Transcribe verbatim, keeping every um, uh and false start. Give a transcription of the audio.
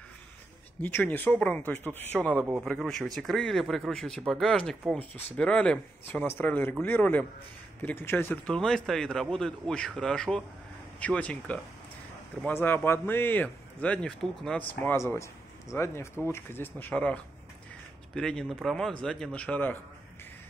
Ничего не собрано, то есть тут все надо было прикручивать и крылья, прикручивать и багажник, полностью собирали, все настраивали, регулировали. Переключатель Турней стоит, работает очень хорошо, четенько. Тормоза ободные, заднюю втулку надо смазывать. Задняя втулочка здесь на шарах. Передняя на промах, задняя на шарах.